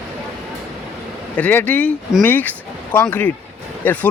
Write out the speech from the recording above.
Ready mix concrete এর ফুল।